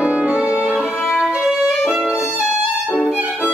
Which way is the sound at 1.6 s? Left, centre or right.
Centre.